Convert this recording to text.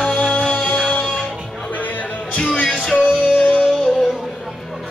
To your soul.